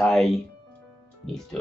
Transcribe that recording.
Needs to